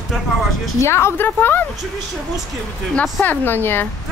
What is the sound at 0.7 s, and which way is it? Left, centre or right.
Speech, left.